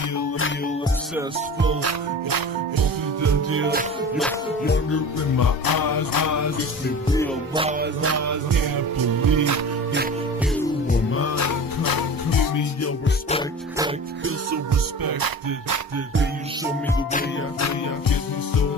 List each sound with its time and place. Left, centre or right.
1.6 s music: right
2.2 s music: right
3.4 s music: right
5.4 s music: left
7.8 s music: right
8.5 s music: right
11.1 s music: left
15.0 s music: right